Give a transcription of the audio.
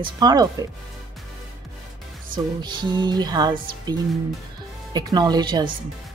Is part of it. So he has been acknowledged as